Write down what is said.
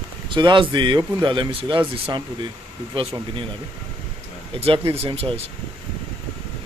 So that's the open that. Let me see. That's the sample they brought from Benin, abi? Yeah. Exactly the same size.